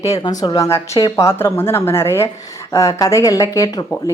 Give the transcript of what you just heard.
இருக்கும்னு சொல்லுவாங்க. அக்ஷய பாத்திரம் வந்து நம்ம நிறைய கதைகளில் கேட்டிருப்போம்.